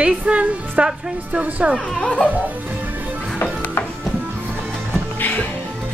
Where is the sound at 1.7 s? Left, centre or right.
Centre.